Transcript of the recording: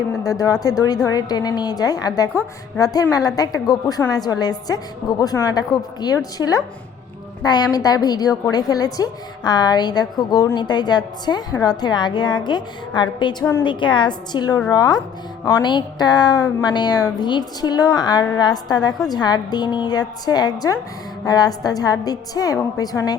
রথের দড়ি ধরে টেনে নিয়ে যায়। আর দেখো রথের মেলাতে একটা গোপু সোনা চলে এসছে। গোপু সোনাটা খুব কিউট ছিল, তাই আমি তার ভিডিও করে ফেলেছি। আর এই দেখো গৌর নিতাই যাচ্ছে রথের আগে আগে, আর পেছন দিকে আসছিল রথ। অনেকটা মানে ভিড় ছিল। আর রাস্তা দেখো ঝাড় দিয়ে নিয়ে যাচ্ছে একজন, রাস্তা ঝাড় দিচ্ছে এবং পেছনে।